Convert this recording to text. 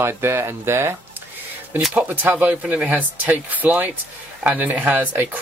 There and there. Then you pop the tab open and it has Take Flight, and then it has a